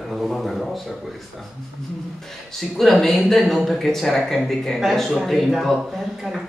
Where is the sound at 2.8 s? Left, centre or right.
Centre.